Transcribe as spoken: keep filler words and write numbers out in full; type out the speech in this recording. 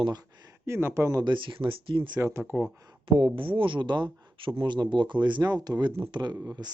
І, напевно, десь їх на стінці отако пообвожу, да, щоб можна було, коли зняв, то видно.